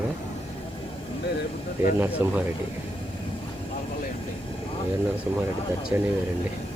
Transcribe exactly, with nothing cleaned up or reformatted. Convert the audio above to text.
వీర నరసింహారెడ్డి, వీర నరసింహారెడ్డి దచ్చని వేరండి.